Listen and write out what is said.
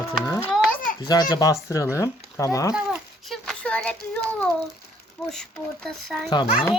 Altını. Güzelce bastıralım. Tamam. Tamam. Şimdi şöyle bir yol olmuş burada sanki. Tamam.